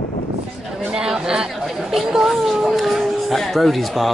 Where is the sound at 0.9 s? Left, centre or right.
Centre.